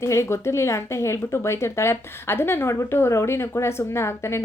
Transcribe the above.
ಹೇಳಿ ಗೊತ್ತಿರಲಿಲ್ಲ ಅಂತ ಹೇಳ್ಬಿಟ್ಟು ಬೈತಿರ್ತಾಳೆ. ಅದನ್ನು ನೋಡ್ಬಿಟ್ಟು ರೌಡಿನೂ ಕೂಡ ಸುಮ್ಮನೆ ಆಗ್ತಾನೆ.